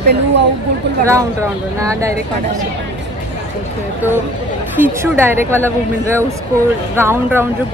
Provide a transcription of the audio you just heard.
પેલું આવું ગોળ ગોળ. राउंड राउंड ना, डायरेक्ट वाला। ओके, तो खींचू डायरेक्ट वाला वो मिल रहा है उसको राउंड राउंड जो।